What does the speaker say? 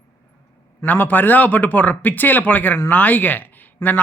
நம்ம பரிதாபப்பட்டு போடுற பிச்சையில் பொழைக்கிற நாய்க. இந்த.